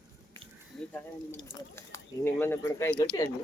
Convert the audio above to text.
એની મને પણ કઈ ઘટે જ નહીં.